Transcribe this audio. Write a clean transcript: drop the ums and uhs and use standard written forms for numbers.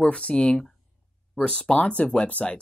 We're seeing responsive websites.